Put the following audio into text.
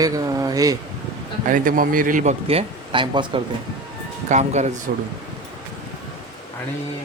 हे आणि ते मम्मी रील बघते, टाइमपास करते, काम करायचं सोडून. आणि.